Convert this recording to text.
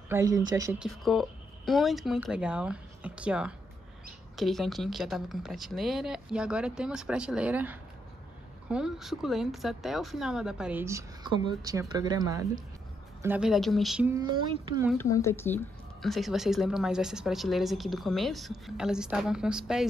Mas, gente, eu achei que ficou muito, muito legal. Aqui, ó, aquele cantinho que já tava com prateleira. E agora temos prateleira com suculentas até o final lá da parede, como eu tinha programado. Na verdade, eu mexi muito, muito, muito aqui. Não sei se vocês lembram, mas essas prateleiras aqui do começo, elas estavam com os pés.